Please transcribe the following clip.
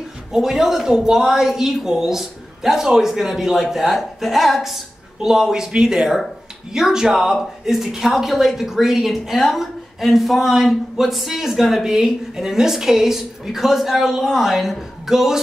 Well, we know that the y equals, that's always going to be like that. The x will always be there. Your job is to calculate the gradient m and find what c is going to be. And in this case, because our line goes